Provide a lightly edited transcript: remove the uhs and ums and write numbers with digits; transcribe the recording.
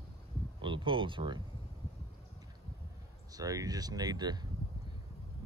for the pull through. So you just need to